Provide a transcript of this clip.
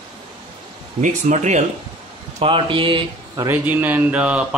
Mix material, part A resin and